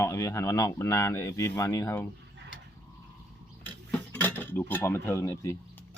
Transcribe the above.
อาหารบ้านนอกบ้านนา FC ประมาณนี้นะครับผม ดูเพื่อความบันเทิง FC